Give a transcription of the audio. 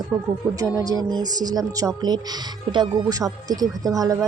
দেখো গোপুর জন্য যেটা নিয়ে এসেছিলাম চকলেট, এটা গপু সব থেকে খেতে ভালোবাসে।